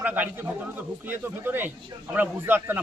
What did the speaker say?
আমরা গাড়িতে ভেতরে তো ঢুকিয়ে তো ভেতরে আমরা বুঝতে পারতাম না।